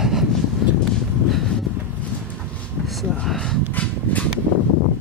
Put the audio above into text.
さあ。